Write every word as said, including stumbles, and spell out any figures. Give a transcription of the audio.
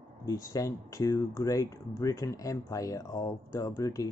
Be sent to Great Britain Empire of the British.